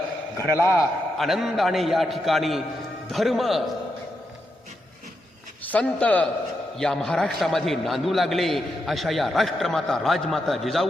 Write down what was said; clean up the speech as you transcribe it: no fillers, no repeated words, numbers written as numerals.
घडला. आनंदाने या ठिकाणी धर्म संत या महाराष्ट्रामध्ये नांदू लागले. अशा या राष्ट्रमाता राजमाता जिजाऊ.